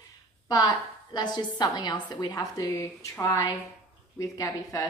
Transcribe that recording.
But that's just something else that we'd have to try with Gabby first.